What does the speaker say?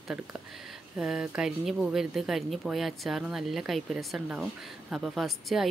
വറുത്തെടുക്കുക. കരിഞ്ഞു പോവരുത്. കരിഞ്ഞു പോയ അച്ചാറിന് നല്ല കയ്പ്പ് രസം ഉണ്ടാവും. അപ്പോൾ ഫസ്റ്റ് ഹൈ